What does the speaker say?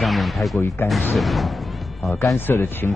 上面太过于干涩，干涩的情。